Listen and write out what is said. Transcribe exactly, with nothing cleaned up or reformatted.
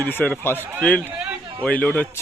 তিরিশের first field ওই load হচ্ছে।